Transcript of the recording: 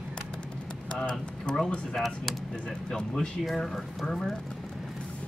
Carolus is asking, does it feel mushier or firmer?